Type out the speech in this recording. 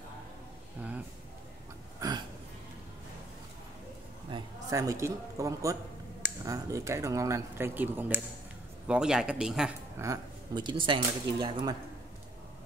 Đó. Đây, size 19 có bấm cốt. Đó, lưỡi cái đồ ngon lành, trang kim còn đẹp, vỏ dài cách điện ha. Đó, 19 cm là cái chiều dài của mình.